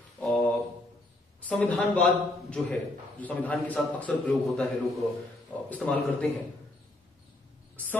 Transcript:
संविधानवाद जो है, जो संविधान के साथ अक्सर प्रयोग होता है, लोग इस्तेमाल करते हैं।